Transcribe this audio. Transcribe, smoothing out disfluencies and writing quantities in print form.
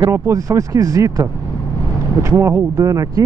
Era uma posição esquisita. Eu tinha uma roldana aqui.